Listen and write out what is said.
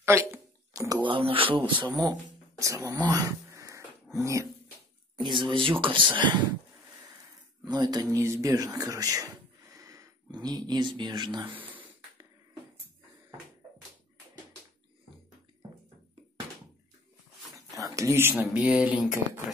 Ай, главное, чтобы самому не извозюкаться. Но это неизбежно, короче. Неизбежно. Отлично, беленькая, красивая.